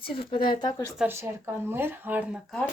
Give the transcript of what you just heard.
Випадає також старший аркан мир, гарна карта.